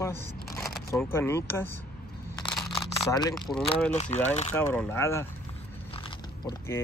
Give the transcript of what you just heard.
Son canicas, salen con una velocidad encabronada, porque